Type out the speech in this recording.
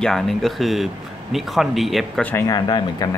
อย่างหนึ่งก็คือ Nikon DF ก็ใช้งานได้เหมือนกันนะ